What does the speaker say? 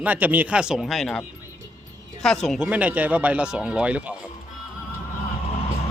น่าจะมีค่าส่งให้นะครับ ค่าส่งผมไม่แน่ใจว่าใบละ200หรือเปล่าครับ